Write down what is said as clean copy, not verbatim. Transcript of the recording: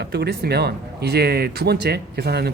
납득을 했으면 이제 두 번째 계산하는.